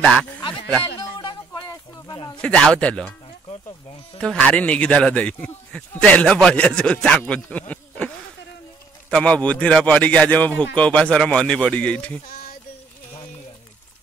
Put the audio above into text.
ସେ ଯାଉ ତେଲ ତୁ ଭାରି ନିଗିଦାଲ ଦେଇ ତେଲ ପଳେଇ ଆସିବ ଚାକୁଛୁ। ତମ ବୁଦ୍ଧିର ପଡିକି ଆଜି ମୋ ଭୋକ ଉପାସର ମନି ପଡିକି ଏଇଠି।